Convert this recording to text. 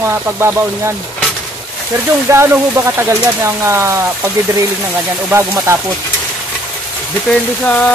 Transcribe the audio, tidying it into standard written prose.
Pagbabaon yan. Sir Jong, gaano ho ba katagal yan ang pagdidrilling ng ganyan o bago matapos? Depende sa